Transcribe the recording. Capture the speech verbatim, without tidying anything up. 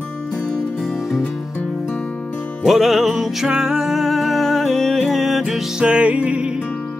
What I'm trying to say.